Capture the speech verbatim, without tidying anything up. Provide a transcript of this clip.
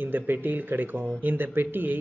இந்த பெட்டியில் கிடைக்கும். இந்த பெட்டியை